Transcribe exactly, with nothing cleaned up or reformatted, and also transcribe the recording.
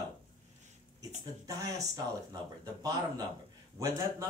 It's the diastolic number, the bottom number. When that number